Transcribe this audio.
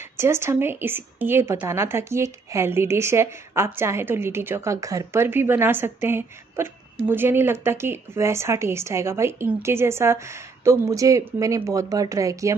Just हमें ये बताना था कि ये एक हेल्दी डिश है। आप चाहें तो लिट्टी चोखा घर पर भी बना सकते हैं, पर मुझे नहीं लगता कि वैसा टेस्ट आएगा भाई इनके जैसा। तो मैंने बहुत बार ट्राई किया।